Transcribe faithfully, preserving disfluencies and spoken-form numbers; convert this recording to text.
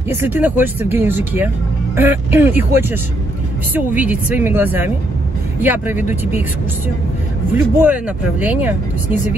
Если ты находишься в Геленджике и хочешь все увидеть своими глазами, я проведу тебе экскурсию в любое направление, то есть независимо.